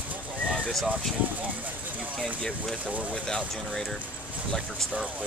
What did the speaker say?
This option you can get with or without generator, electric start.